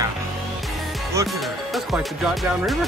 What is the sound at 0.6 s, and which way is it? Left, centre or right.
Music, centre.